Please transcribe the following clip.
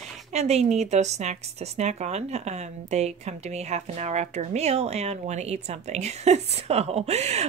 And they need those snacks to snack on. They come to me half an hour after a meal and want to eat something. So